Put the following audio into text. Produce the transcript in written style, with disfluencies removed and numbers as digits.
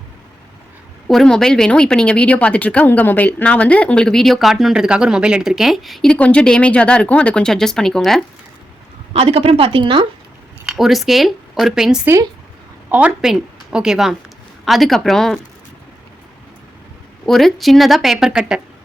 ஒரு மொபைல் வேணும். இப்போ நீங்கள் வீடியோ பார்த்துட்டு இருக்க உங்கள் மொபைல், நான் வந்து உங்களுக்கு வீடியோ காட்டணுன்றதுக்காக ஒரு மொபைல் எடுத்திருக்கேன். இது கொஞ்சம் டேமேஜாக தான் இருக்கும், அதை கொஞ்சம் அட்ஜஸ்ட் பண்ணிக்கோங்க. அதுக்கப்புறம் பார்த்தீங்கன்னா ஒரு ஸ்கேல், ஒரு pencil R pen, ஓகேவா? அதுக்கப்புறம் ஒரு சின்னதாக பேப்பர் கட்டர்.